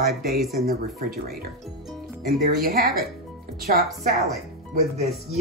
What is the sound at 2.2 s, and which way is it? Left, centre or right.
Speech, right.